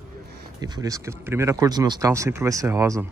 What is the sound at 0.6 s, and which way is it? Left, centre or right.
Speech, centre.